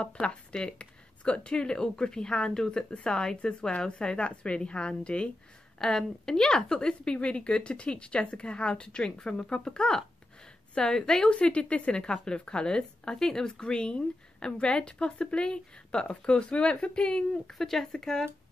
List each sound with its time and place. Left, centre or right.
0.0 s a woman's voice: left
5.8 s a woman's voice: centre
17.5 s speech: centre